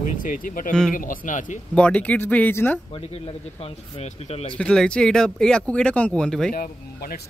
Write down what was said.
Wheels ହେଇଛି, but ଏବେ ଟିକେ ଅସନା ଅଛି। ବଡି କିଟ୍ସ ବି ହେଇଛି ନା? ବଡି କିଟ୍ ଲାଗିଛି, ଫ୍ରଣ୍ଟ ସ୍ପ୍ଲିଟର ଲାଗିଛି। ସ୍ପ୍ଲିଟର ଲାଗିଛି। ଏଇଟା ଏଇ ଆକୁ ଏଇଟା କ'ଣ କୁହନ୍ତି ଭାଇ? ଏଇଟା ବନେଟ୍।